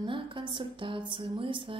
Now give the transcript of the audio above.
На консультации мы с вами.